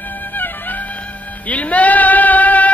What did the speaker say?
Bilmem.